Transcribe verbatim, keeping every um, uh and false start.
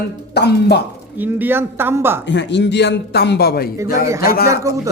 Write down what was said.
তাম্বা। Indian তাম্বা। হ্যাঁ, Indian তাম্বা ভাই। এগুলো কি high flyer কবুতর?